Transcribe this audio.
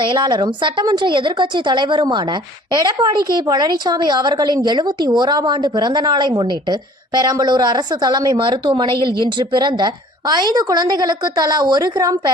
செயலாளரும் சட்டமன்ற எதிர்க்கட்சி தலைவருமான எடப்பாடி கே பழனிசாமி அவர்களின் 71ஆம் ஆண்டு பிறந்த நாளை முன்னிட்டு பெரம்பலூர் அரசு தலைமை மருத்துவமனையில் இன்று பிறந்த 5 குழந்தைகளுக்கு தலா 1 கிராம்.